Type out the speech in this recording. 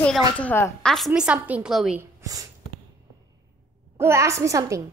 Say no to her. Ask me something, Chloe. Chloe, ask me something.